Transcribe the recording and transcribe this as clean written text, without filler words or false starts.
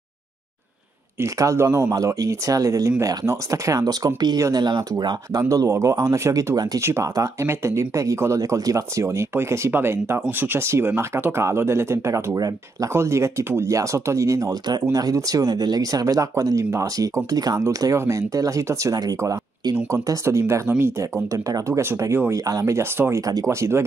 Il caldo anomalo iniziale dell'inverno sta creando scompiglio nella natura, dando luogo a una fioritura anticipata e mettendo in pericolo le coltivazioni, poiché si paventa un successivo e marcato calo delle temperature. La Coldiretti Puglia sottolinea inoltre una riduzione delle riserve d'acqua negli invasi, complicando ulteriormente la situazione agricola. In un contesto di inverno mite, con temperature superiori alla media storica di quasi 2